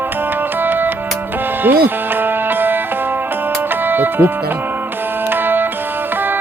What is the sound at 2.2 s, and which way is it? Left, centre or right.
Music, right.